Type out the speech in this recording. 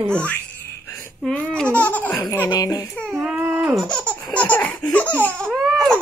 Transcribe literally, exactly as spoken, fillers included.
Nè nè nè.